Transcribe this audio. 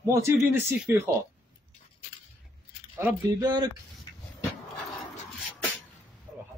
Motif ينسيك فيه خو، ربي يبارك.